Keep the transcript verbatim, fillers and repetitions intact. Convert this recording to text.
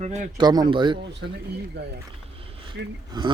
Tamam dayı. O sene iyi dayar. Dün.